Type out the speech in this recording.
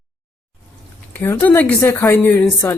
Gördün ne güzel kaynıyor insan.